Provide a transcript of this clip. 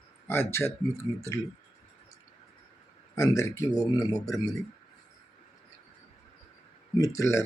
ఆధ్యాత్మిక మిత్రులు అందరికీ ఓం నమో బ్రహ్మని. మిత్రుల.